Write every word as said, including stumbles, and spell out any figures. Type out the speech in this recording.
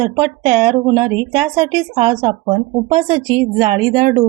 झटपट तयार होणारी. त्यासाठीच आज आपण उपासाची जाळीदार.